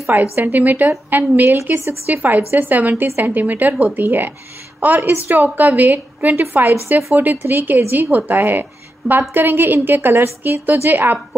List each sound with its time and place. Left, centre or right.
0.1 s a woman's voice: right
7.0 s speech: right
7.2 s a woman's voice: right